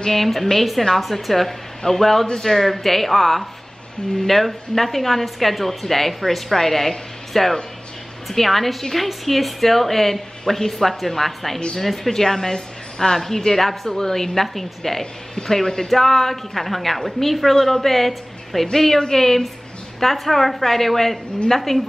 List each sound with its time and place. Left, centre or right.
0.0 s a woman's voice: centre
13.5 s a woman's voice: centre
18.9 s a woman's voice: centre